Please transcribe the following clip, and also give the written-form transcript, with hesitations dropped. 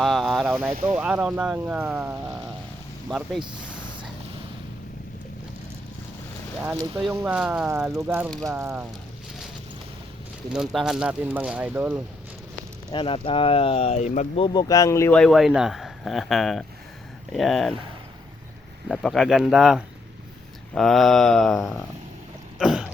Araw na ito, araw ng Martes. Yan, ito yung lugar na pinuntahan natin, mga idol. Yan, at ay magbubukang liwayway na. Yan. Napakaganda.